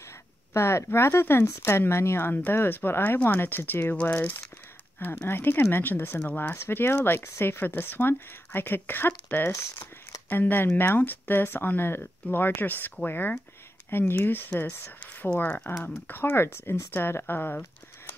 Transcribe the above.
But rather than spend money on those, what I wanted to do was, and I think I mentioned this in the last video, like say for this one, I could cut this and then mount this on a larger square and use this for cards instead of